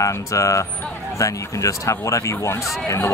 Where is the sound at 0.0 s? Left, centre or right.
Left.